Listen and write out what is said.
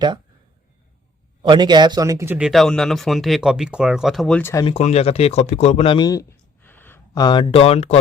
অনেক অ্যাপস, অনেক কিছু ডেটা অন্যান্য ফোন থেকে কপি করার কথা বলছে। আমি কোনো জায়গা থেকে কপি করবো না। আমি ডন্ট.